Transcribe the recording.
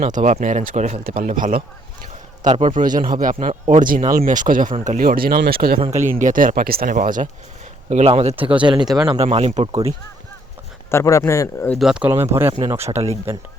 অথবা আপনি অ্যারেঞ্জ করে ফেলতে পারলে ভালো। তারপর প্রয়োজন হবে আপনার অরিজিনাল মেশকো জাফরান কালি। অরিজিনাল মেশকো জাফরান কালি ইন্ডিয়াতে আর পাকিস্তানে পাওয়া যায়। এগুলো আমাদের থেকেও চাইলে নিতে পারেন, আমরা মাল ইম্পোর্ট করি। তারপরে আপনি দোয়াত কলমে ভরে আপনি নকশাটা লিখবেন।